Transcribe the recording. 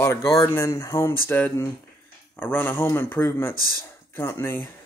A lot of gardening, homesteading. I run a home improvements company.